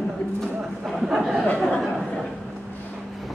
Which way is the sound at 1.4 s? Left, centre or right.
Left.